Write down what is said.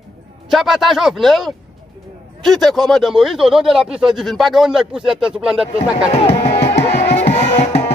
Tchapata Jovenel kite kòmandan Moïse au nom de la puissance divine. Pa gen yon nèg pousyè tè sou planèt tè sa ka.